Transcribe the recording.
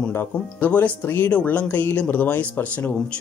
ഉണ്ടാക്കും. അതുപോലെ സ്ത്രീയുടെ ഉള്ളം കൈയിലെ മൃദുവായ സ്പർശനവും.